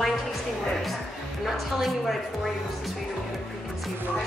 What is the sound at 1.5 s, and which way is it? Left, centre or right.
Speech, centre.